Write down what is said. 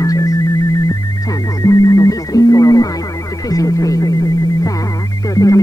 Thames, northeasterly 4 or 5, decreasing 3. Fair, good becoming.